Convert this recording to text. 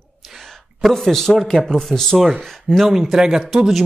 Professor que é professor não entrega tudo de